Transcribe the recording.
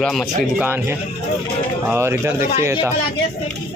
पूरा मछली दुकान है। और इधर देखिए।